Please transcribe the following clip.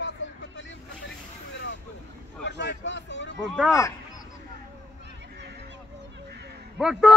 Bogdan! Bogdan!